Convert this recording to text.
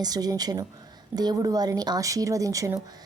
సృజించెను. దేవుడు వారిని ఆశీర్వదించెను.